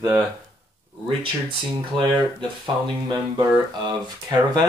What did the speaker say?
Richard Sinclair, the founding member of Caravan.